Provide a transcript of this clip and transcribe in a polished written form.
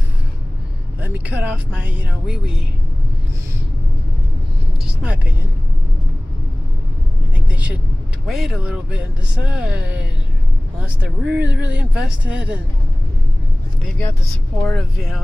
Let me cut off my, you know, wee-wee. Just my opinion. I think they should wait a little bit and decide. Unless they're really, really invested and they've got the support of, you know,